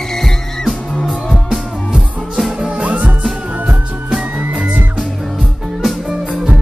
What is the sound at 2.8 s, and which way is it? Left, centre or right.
Music, right.